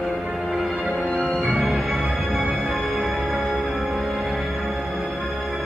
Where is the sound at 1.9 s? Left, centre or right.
Right.